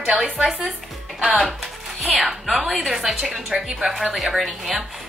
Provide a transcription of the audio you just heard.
Deli slices, ham. Normally there's like chicken and turkey, but hardly ever any ham.